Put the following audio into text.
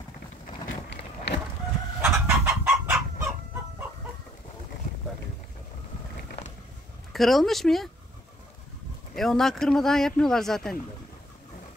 Kırılmış mı ya? E onlar kırmadan yapmıyorlar zaten.